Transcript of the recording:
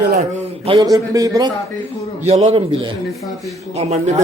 Ayol öpmeyi bırak, yalarım bile. Mesafeyi koru. Ama ne.